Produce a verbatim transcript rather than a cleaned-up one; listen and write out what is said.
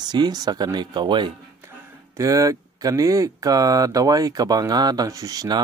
Si sakane kawai. Te kani ka dawai kabanga dang shushna.